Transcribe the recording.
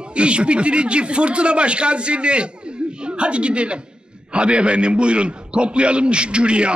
İş bitirici fırtına başkan seni. Hadi gidelim. Hadi efendim buyurun toplayalım şu jüriyi.